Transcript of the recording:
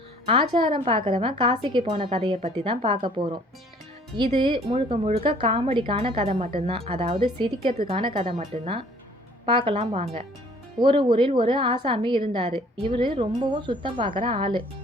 ஆச்சாரம் பார்க்குறவன் காசிக்கு போன கதையை பற்றி தான் பார்க்க போகிறோம். இது முழுக்க முழுக்க காமெடிக்கான கதை மட்டும்தான், அதாவது சிரிக்கிறதுக்கான கதை மட்டும்தான். பார்க்கலாம் வாங்க. ஒரு ஊரில் ஒரு ஆசாமி இருந்தார். இவர் ரொம்பவும் சுத்தம் பார்க்குற ஆள்.